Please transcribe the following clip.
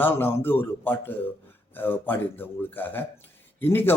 நாள் நான் வந்து ஒரு பாட்டு பாடியிருந்தேன் உங்களுக்காக. இன்னைக்கு.